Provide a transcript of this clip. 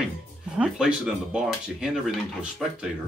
You place it in the box, you hand everything to a spectator.